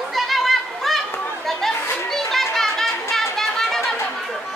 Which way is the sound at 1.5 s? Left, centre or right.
Centre.